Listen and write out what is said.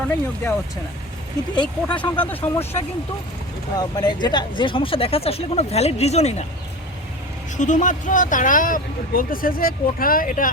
নিয়োগ দেওয়া হচ্ছে না। কিন্তু এই কোটা সংক্রান্ত সমস্যা কিন্তু মানে যে সমস্যা দেখাচ্ছে আসলে কোনো ভ্যালিড রিজনই না। শুধুমাত্র তারা বলতেছে যে কোটা এটা।